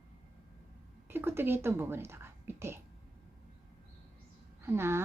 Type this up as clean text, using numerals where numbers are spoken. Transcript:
피코뜨기 했던 부분에다가 밑에 하나,